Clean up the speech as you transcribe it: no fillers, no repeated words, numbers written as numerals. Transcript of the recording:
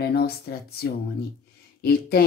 Le nostre azioni. Il